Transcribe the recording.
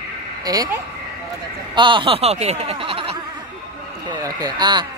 เอ๊ะ อ๋อโอเค โอเคโอเคอ่ะ。